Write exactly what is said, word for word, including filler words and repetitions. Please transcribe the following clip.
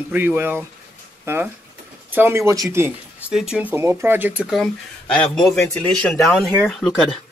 Pretty well, huh? Tell me what you think. Stay tuned for more project to come. I have more ventilation down here. Look at.